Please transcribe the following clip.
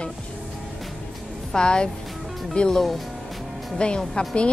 Gente. Five Below. Vem um capinha.